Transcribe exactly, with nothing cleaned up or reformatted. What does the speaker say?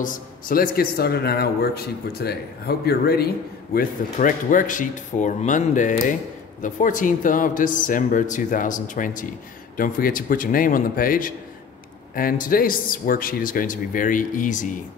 So let's get started on our worksheet for today. I hope you're ready with the correct worksheet for Monday, the fourteenth of December two thousand twenty. Don't forget to put your name on the page. And today's worksheet is going to be very easy.